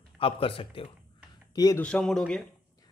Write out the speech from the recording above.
आप कर सकते हो। तो ये दूसरा मोड हो गया।